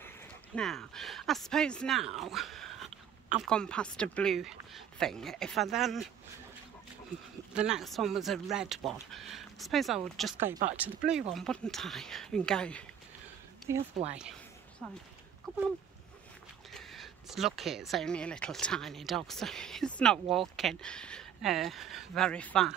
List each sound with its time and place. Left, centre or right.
0.6 s speech: centre
7.5 s speech: centre
14.0 s speech: centre
14.8 s speech: centre
16.7 s speech: centre